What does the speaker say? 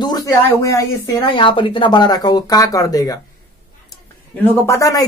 दूर से आए हुए हैं, ये सेना यहाँ पर इतना बड़ा रखा हुआ क्या कर देगा, इन लोगों को पता नहीं।